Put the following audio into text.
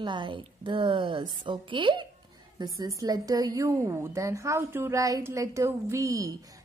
Like this, okay? This is letter U. Then how to write letter V?